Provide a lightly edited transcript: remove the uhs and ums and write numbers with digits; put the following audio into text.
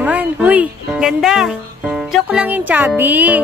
Man, huy, ganda. Joke lang yung chubby.